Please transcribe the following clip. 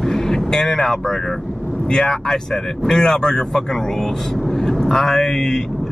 In-N-Out Burger. Yeah, I said it. In-N-Out Burger fucking rules. I